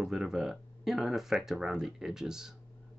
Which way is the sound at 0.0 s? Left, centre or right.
Centre.